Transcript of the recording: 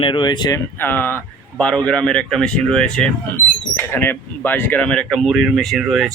রয়েছে 12 গ্রামের একটা মেশিন রয়েছে, এখানে 22 গ্রামের একটা মুড়ির মেশিন রয়েছে।